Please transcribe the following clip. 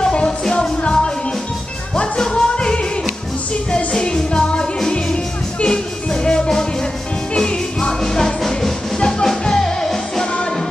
无将来，我祝福你有新的生涯，今世无缘，以后来世，再阁继续来。